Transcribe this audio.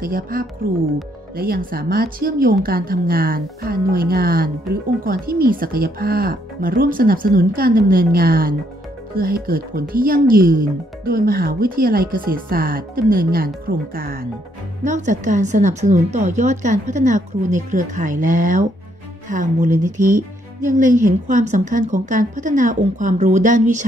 กยภาพครู และยังสามารถเชื่อมโยงการทำงานผ่านหน่วยงานหรือองค์กรที่มีศักยภาพมาร่วมสนับสนุนการดำเนินงาน เพื่อให้เกิดผลที่ยั่งยืน โดยมหาวิทยาลัยเกษตรศาสตร์ดำเนินงานโครงการ นอกจากการสนับสนุนต่อยอดการพัฒนาครูในเครือข่ายแล้ว ทางมูลนิธิยังเล็งเห็นความสำคัญของการพัฒนาองค์ความรู้ด้านวิชา